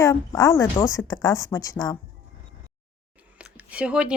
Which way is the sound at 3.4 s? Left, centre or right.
Centre.